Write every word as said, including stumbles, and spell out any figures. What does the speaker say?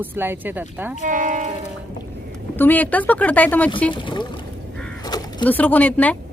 उचलायचेत आता. तर तुम्ही एकटंच पकडताय तर मच्छी, दुसरं कोण येत नाही?